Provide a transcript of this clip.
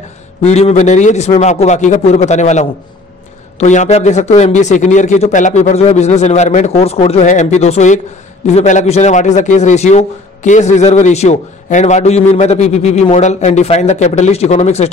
Video में बने रही है, जिसमें मैं आपको बाकी का पूरा बताने वाला हूँ। तो यहाँ पे आप देख सकते हो MBA second year के जो पहला पेपर जो है business environment, course code जो है MP 201, जिसमें पहला क्वेश्चन है what is the cash ratio, cash reserve ratio and what do you mean by the PPPP model and define the capitalist economic system।